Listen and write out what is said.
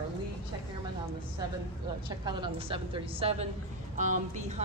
Lead check airman on the check pilot on the 737. Behind.